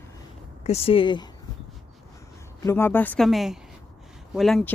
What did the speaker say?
Kasi lumabas kami, walang.